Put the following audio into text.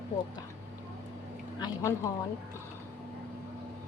บวกกับไอฮ้อนๆ